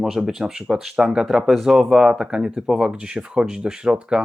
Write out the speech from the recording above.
Może być na przykład sztanga trapezowa, taka nietypowa, gdzie się wchodzi do środka.